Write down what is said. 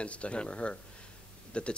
Sense to him or her that.